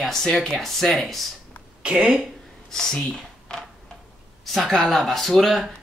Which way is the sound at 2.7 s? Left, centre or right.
Centre.